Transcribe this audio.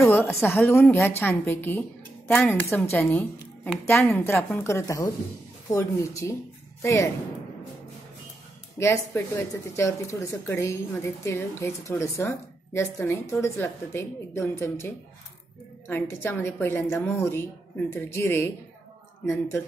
सर्व असं हलवून घ्या छानपैकी त्यानंतर चमच्याने. आणि त्यानंतर आपण करत आहोत फोडणीची तयारी. गॅस पेटवायचं, त्याच्यावरती थोडंसं कढईमध्ये तेल घ्यायचं, थोडंसं, जास्त नाही, थोडंच लागतं तेल, 1-2 चमचे. आणि त्याच्यामध्ये पहिल्यांदा मोहरी, नंतर जिरे, नंतर.